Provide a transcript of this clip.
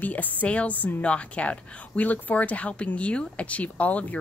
Be a sales knockout. We look forward to helping you achieve all of your